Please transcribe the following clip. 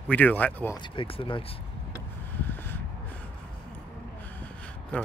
We do like the Warty pigs, they're nice. Oh,